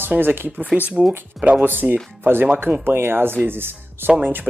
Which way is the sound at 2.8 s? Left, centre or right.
Right.